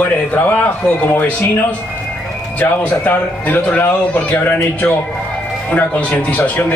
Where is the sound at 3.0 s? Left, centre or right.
Left.